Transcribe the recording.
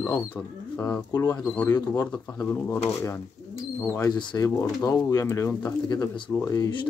الأفضل. فكل واحد وحريته برضك، فإحنا بنقول آراء يعني. هو عايز يسيبه ارضاوي ويعمل عيون تحت كده بحيث اللي هو إيه يشتغل.